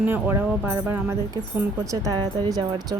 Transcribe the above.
ওরাও বারবার আমাদেরকে ফোন করছে তাড়াতাড়ি যাওয়ার জন্য।